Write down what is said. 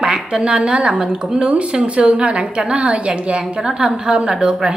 Bạn, cho nên là mình cũng nướng sương sương thôi, đặng cho nó hơi vàng vàng cho nó thơm thơm là được rồi.